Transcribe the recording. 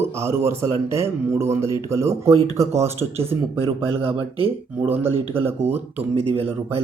6 వరుసలు అంటే 300 ఇటుకలు. ఒక్కో ఇటుక కాస్ట్ వచ్చేసి 30 రూపాయలు కాబట్టి 300 ఇటుకలకు 9,000 రూపాయలు.